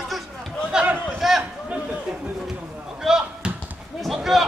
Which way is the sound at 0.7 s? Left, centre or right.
Centre.